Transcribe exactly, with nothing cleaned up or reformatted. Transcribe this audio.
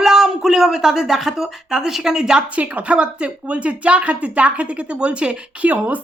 খুলেভাবে তাদের দেখাতো, তাদের সেখানে যাচ্ছে, কথাবার্তা বলছে, চা খাচ্ছে, চা খেতে খেতে বলছে কী অবস্থা।